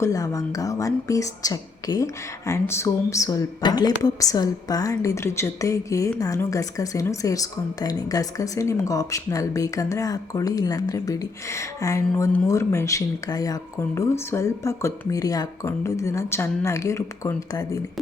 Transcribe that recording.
ಲವಂಗ, 1 ಪೀಸ್ ಚಕ್ಕೆ ಆ್ಯಂಡ್ ಸೋಂಪು ಸ್ವಲ್ಪ, ಕಡಲೆಪಪ್ಪು ಸ್ವಲ್ಪ. ಆ್ಯಂಡ್ ಇದ್ರ ಜೊತೆಗೆ ನಾನು ಗಸಗಸೆನೂ ಸೇರಿಸ್ಕೊತಾ ಇದ್ದೀನಿ. ಗಸಗಸೆ ನಿಮ್ಗೆ ಆಪ್ಷನಲ್, ಬೇಕಂದರೆ ಹಾಕ್ಕೊಳ್ಳಿ, ಇಲ್ಲಾಂದರೆ ಬಿಡಿ. ಆ್ಯಂಡ್ ಒಂದು 3 ಮೆಣಸಿನ್ಕಾಯಿ ಹಾಕ್ಕೊಂಡು ಸ್ವಲ್ಪ ಕೊತ್ತಂಬರಿ ಹಾಕ್ಕೊಂಡು ಇದನ್ನು ಚೆನ್ನಾಗಿ ರುಬ್ಕೊತಾ ಇದ್ದೀನಿ.